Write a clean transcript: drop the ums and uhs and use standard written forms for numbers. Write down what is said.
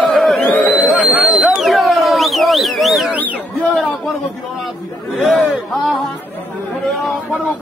Rĩu niĩ wĩra wakwa nĩ gũthira ũrathira haha, wĩra wakwa nĩ.